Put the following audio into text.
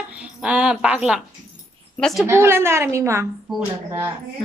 பார்க்கலாம். ஃபஸ்ட்டு பூலேருந்து ஆரம்பிமா. பூல இருந்தா.